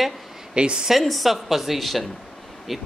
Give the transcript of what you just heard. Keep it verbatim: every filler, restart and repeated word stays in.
এই sense of possession.